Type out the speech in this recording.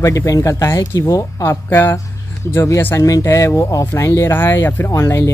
पर डिपेंड करता है कि वो आपका जो भी असाइनमेंट है वो ऑफलाइन ले रहा है या फिर ऑनलाइन ले।